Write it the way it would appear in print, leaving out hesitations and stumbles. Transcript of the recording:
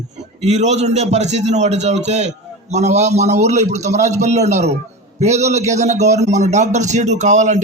ఈ రోజు ఉండే పరిస్థితిని వాటి చదివితే మన ఊర్లో ఇప్పుడు తమరాజుపల్లిలో ఉన్నారు. పేదోళ్ళకి ఏదైనా గవర్నమెంట్ మన డాక్టర్ సీటు కావాలంటే.